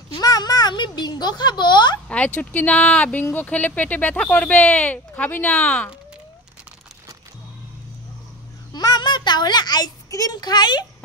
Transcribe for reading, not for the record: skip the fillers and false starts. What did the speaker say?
মা মা, আমি বিঙ্গো খাবো। এই ছুটকি না, বিঙ্গো খেলে পেটে ব্যথা করবে, খাবি না। মা মা, তাহলে আইসক্রিম খাই।